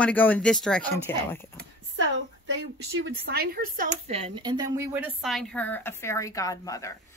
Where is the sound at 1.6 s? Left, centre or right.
Right; by 7.0 s centre.